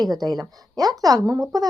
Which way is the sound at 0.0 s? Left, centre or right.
Right.